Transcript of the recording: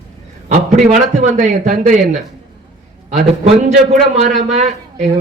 அப்படி வளர்த்து வந்த எங்க தந்தை என்ன, அது கொஞ்சம் கூட மாறாம எங்க.